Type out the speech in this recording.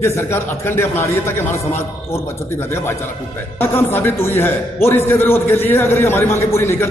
ये सरकार हथकंडे अपना रही है ताकि हमारा समाज और छत्तीस बिरादरी का भाईचारा टूटे। काम साबित हुई है और इसके विरोध के लिए अगर ये हमारी मांगे पूरी नहीं करती।